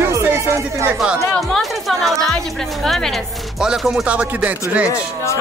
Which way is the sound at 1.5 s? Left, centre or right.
Centre.